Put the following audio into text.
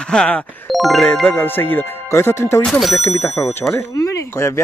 Reto conseguido. Con estos 30 euritos me tienes que invitar esta noche, ¿vale? Hombre.